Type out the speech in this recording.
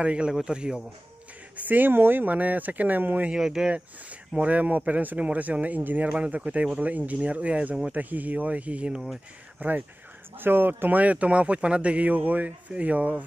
Hari gele goi tor hi obo? Same oi, mane sekkene mui hi hoide more mo parents-une more siyonne engineer banede koi, te ibot ole engineer oi ejongoi, te hi hi oi, hi hi no oi, right? So toma pojpanat degeyo goi, iyo.